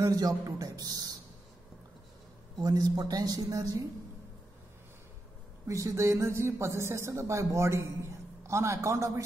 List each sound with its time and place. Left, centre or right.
0.0 s a woman's voice: right
2.5 s a woman's voice: right
5.7 s speech: right